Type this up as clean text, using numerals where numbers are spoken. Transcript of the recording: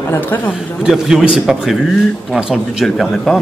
À la trêve. Écoutez, a priori, c'est pas prévu. Pour l'instant, le budget ne le permet pas.